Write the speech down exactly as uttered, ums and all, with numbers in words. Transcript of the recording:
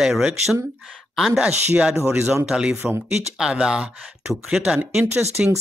Direction and are sheared horizontally from each other to create an interesting.